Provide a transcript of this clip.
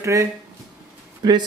Tray. Place.